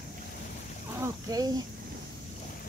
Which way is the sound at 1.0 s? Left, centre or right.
Centre.